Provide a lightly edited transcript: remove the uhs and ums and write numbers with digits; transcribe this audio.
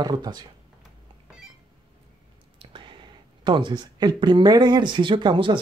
Rotación. Entonces, el primer ejercicio que vamos a